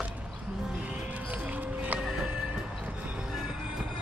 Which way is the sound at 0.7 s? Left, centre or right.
Right.